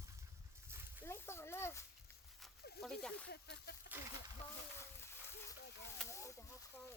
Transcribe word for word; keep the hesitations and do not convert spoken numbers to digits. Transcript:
Lấy tổ nữa. Có đi chả.